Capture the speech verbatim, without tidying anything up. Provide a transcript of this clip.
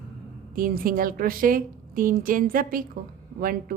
तीन single crochet, तीन चेनचा pico, one, to.